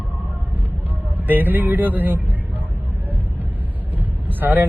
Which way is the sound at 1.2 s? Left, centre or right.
Right.